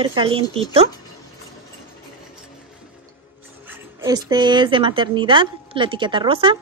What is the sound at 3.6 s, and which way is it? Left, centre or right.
A woman's voice, centre.